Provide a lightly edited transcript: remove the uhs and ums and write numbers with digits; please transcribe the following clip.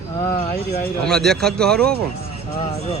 હા, આવી રહ્યો, આવી રહ્યો. હમણાં દેખાત તો સારું હો પણ. હા, જો.